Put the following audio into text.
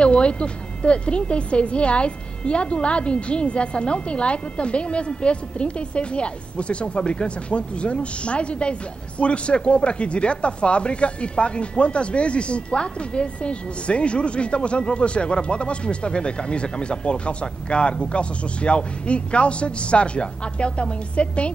8, R$ 36. E a do lado em jeans, essa não tem lycra, também o mesmo preço, R$ 36. Vocês são fabricantes há quantos anos? Mais de 10 anos. Por isso você compra aqui direto da fábrica e paga em quantas vezes? Em 4 vezes sem juros. Sem juros que a gente está mostrando para você. Agora, moda masculina, você está vendo aí camisa, camisa polo, calça cargo, calça social e calça de sarja. Até o tamanho 70.